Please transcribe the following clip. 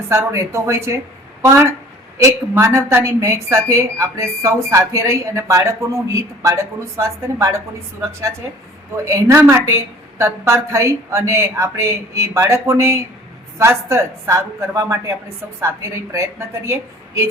ઘસારો રહેતો હોય છે, પણ એક માનવતાની મહેક સાથે આપણે સૌ સાથે રહી અને બાળકોનું હિત, બાળકોનું સ્વાસ્થ્ય અને બાળકોની સુરક્ષા છે, તો એના માટે તત્પર થઈ અને આપણે એ બાળકોને સ્વાસ્થ્ય સારું કરવા માટે આપણે સૌ સાથે રહી પ્રયત્ન કરીએ. એ.